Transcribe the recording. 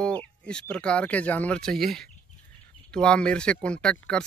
तो इस प्रकार के जानवर चाहिए तो आप मेरे से कांटेक्ट कर।